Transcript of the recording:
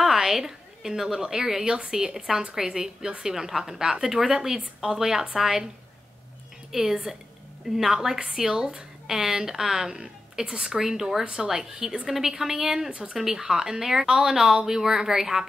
In the little area, you'll see, it sounds crazy, you'll see what I'm talking about. The door that leads all the way outside is not like sealed, and it's a screen door, so like heat is gonna be coming in, so it's gonna be hot in there. All in all, we weren't very happy.